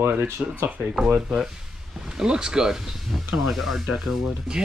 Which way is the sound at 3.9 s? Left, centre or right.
Centre.